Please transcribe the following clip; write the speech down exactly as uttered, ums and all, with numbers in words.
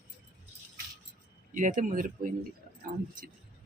ఇదైతే ముదిరిపోయింది అనిపించింది.